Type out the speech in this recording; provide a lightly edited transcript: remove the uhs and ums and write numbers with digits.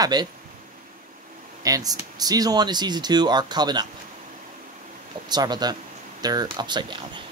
Rabbit. And Season 1 and Season 2 are coming up. Oh, sorry about that. They're upside down.